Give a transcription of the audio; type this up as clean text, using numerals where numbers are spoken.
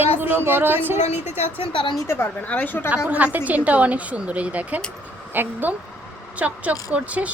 চেনগুলো বড় আছে। নিতে চাচ্ছেন তারা নিতে পারবেন 250 টাকা। আপুর হাতের চেনটা অনেক সুন্দর, এই যে দেখেন একদম চকচক করছে।